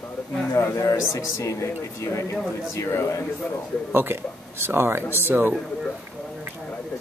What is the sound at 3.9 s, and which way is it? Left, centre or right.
A man's voice, right.